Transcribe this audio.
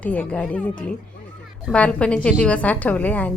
एक गाडी घेतली. बालपणीचे दिवस आठवले आणि.